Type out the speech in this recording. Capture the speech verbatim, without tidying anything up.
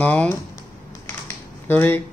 Now, Fury.